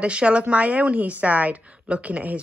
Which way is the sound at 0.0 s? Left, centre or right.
Right.